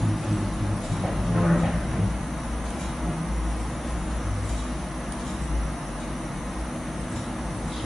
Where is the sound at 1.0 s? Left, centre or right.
Centre.